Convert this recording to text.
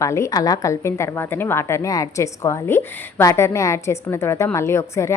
అలా కలిపిన తర్వాతనే వాటర్ని యాడ్ చేసుకోవాలి. వాటర్ని యాడ్ చేసుకున్న తర్వాత మళ్ళీ ఒకసారి.